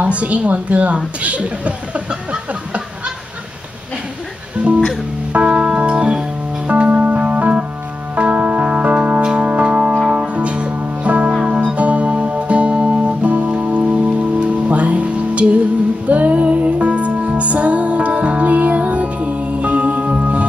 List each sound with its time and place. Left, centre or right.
0.0 s a woman's voice: right
5.3 s organ: right
6.7 s music: right
9.2 s music: right
9.5 s organ: right
10.0 s music: right